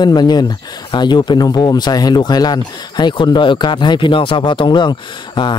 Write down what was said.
ນ ໝັ້ນຍືນ ຢູ່ເປັນຮົ່ມໂພຮົ່ມໄຊໃຫ້ລູກໃຫ້ຫຼານ ໃຫ້ຄົນດ້ອຍໂອກາດ ໃຫ້ພີ່ນ້ອງຊາວເຜົ່າຕອງເຫຼືອງ